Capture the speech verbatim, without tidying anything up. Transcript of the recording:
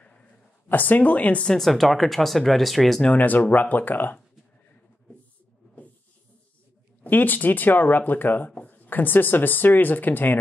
A single instance of Docker Trusted Registry is known as a replica. Each D T R replica consists of a series of containers.